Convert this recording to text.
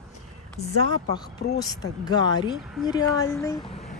Запах просто гари нереальный.